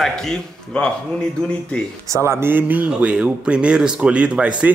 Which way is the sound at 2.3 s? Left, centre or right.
Right.